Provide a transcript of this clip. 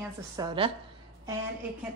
Cans of soda, and it can